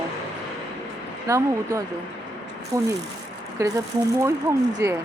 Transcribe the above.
나무 어떡하죠? 본인. 그래서 부모, 형제.